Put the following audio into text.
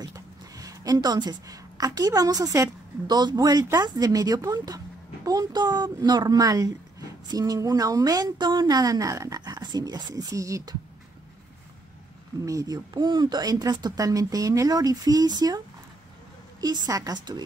Entonces, aquí vamos a hacer dos vueltas de medio punto. Punto normal, sin ningún aumento, nada, nada, nada. Así, mira, sencillito. Medio punto, entras totalmente en el orificio y sacas tu